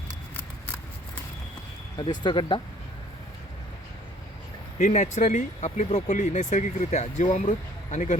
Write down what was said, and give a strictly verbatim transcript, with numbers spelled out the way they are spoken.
हा दिसतोय गड्डा. ही नॅचरली आपली ब्रोकोली नैसर्गिकरित्या जीवामृत आणि घन.